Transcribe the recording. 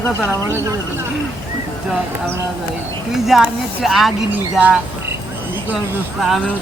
কথাটা মনে করে দিল। চল আমরা যাই। তুই যা, আমি একটু আগে নিয়ে যা। কি করছিস না, আমিও।